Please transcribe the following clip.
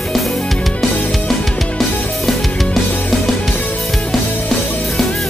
(no speech)